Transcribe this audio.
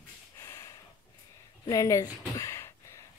And then there's